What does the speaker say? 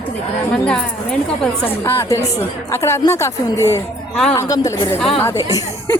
దగ్గర మన వేణుగోపాల స్వామి. తెలుసు. అక్కడ అరుణా కాఫీ ఉంది అంకం దగ్గర, అదే.